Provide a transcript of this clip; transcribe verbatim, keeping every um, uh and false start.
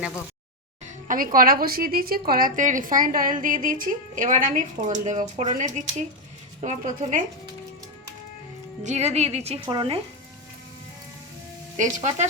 নেব। আমি কড়া বসিয়ে দিয়েছি, কড়াতে রিফাইন্ড অয়েল দিয়ে দিয়েছি। এবার আমি ফোড়ন দেবো। ফোড়নে দিচ্ছি তোমার প্রথমে জিরে দিয়ে দিচ্ছি ফোড়নে, তেজপাতা।